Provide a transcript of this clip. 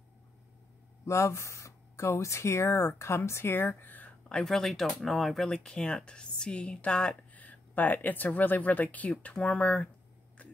Love goes here or comes here. I really don't know. I really can't see that. But it's a really, really cute warmer.